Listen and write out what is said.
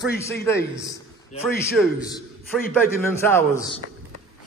Free CDs, free shoes, free bedding and towels.